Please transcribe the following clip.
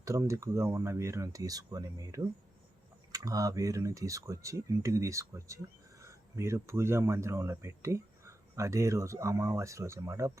ఉత్తరం దిక్కుగా ఉన్న వేరుని తీసుకొని మీరు ఆ వేరుని తీసుకొచ్చి ఇంటికి తీసుకొచ్చి మీరు పూజా మందిరంలో పెట్టి అదే రోజు అమావాస్య రోజు అన్నమాట.